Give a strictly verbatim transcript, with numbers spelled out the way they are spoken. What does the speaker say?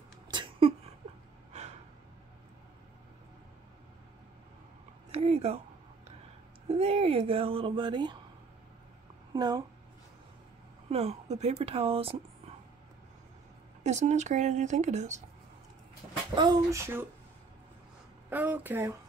There you go. There you go, little buddy. No. No, the paper towel isn't, isn't as great as you think it is. Oh, shoot. Okay.